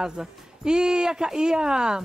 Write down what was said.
E a